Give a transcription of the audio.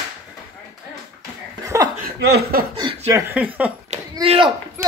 No, no, Jerry, no. No.